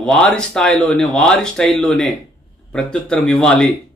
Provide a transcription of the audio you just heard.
వారి స్థాయిలోనే వారి స్టైల్లోనే ప్రత్యుత్తరం ఇవ్వాలి.